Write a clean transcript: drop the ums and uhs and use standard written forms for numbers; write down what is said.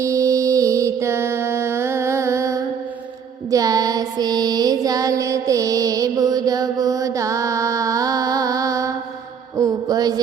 जैसे जल ते बुदबुदा उपजै।